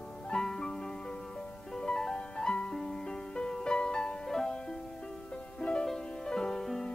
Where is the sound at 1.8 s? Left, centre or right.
Centre.